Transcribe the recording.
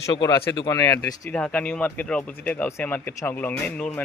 Show করা আছে দোকানের অ্যাড্রেসটি ঢাকা নিউ মার্কেটের অপোজিটে গাউসিয়া মার্কেট সংলগ্নে নূর।